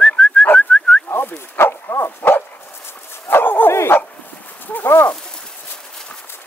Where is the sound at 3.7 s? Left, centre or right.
Left.